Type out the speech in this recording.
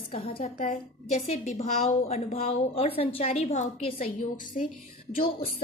कहा जाता है। जैसे विभाव, अनुभाव और संचारी भाव के संयोग से जो